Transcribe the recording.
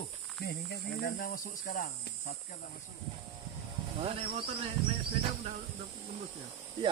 Nih, Dana masuk sekarang. Satker dah masuk. Naik motor, naik sepeda udah tembus ya? Iya.